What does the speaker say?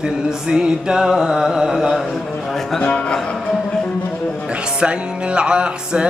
زيدان. حسين العحسين.